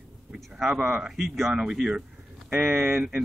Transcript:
which I have a heat gun over here, and